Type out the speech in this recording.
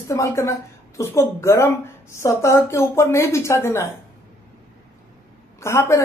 इस्तेमाल करना है तो उसको गर्म सतह के ऊपर नहीं बिछा देना है। कहां पे?